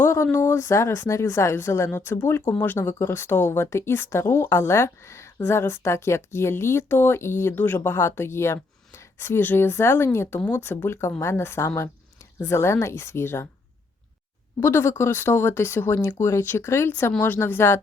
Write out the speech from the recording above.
Сторону. Зараз нарізаю зелену цибульку, можна використовувати і стару, але зараз так як є літо і дуже багато є свіжої зелені, тому цибулька в мене саме зелена і свіжа. Буду використовувати сьогодні курячі крильця, можна взяти.